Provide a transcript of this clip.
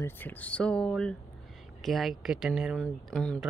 Es el sol, que hay que tener un